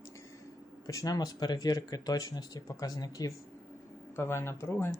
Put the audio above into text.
Почнемо з перевірки точності показників ПВ напруги.